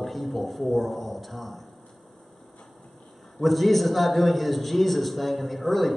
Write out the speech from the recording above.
People for all time. With Jesus not doing his Jesus thing in the early